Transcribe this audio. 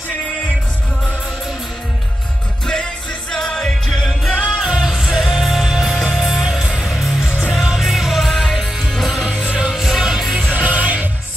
Deepest part of me, the places I could not say. Tell me why the world so dark inside.